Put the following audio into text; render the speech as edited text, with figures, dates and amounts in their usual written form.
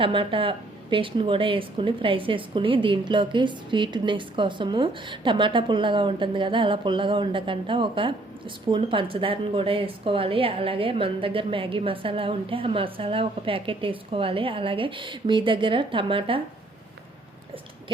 టమాటా పేస్ట్ని కూడా వేసుకుని ఫ్రై చేసుకుని దీంట్లోకి స్వీట్నెస్ కోసము టమాటా పుల్లగా ఉంటుంది కదా, అలా పుల్లగా ఉండకుండా ఒక స్పూన్ పంచదారను కూడా వేసుకోవాలి. అలాగే మన దగ్గర మ్యాగీ మసాలా ఉంటే ఆ మసాలా ఒక ప్యాకెట్ వేసుకోవాలి. అలాగే మీ దగ్గర టమాటా.